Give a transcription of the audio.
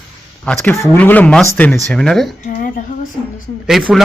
আজকে ফুলগুলো মস্ত এনেছে মিনারে। হ্যাঁ, দেখো কত সুন্দর সুন্দর। এই ফুল।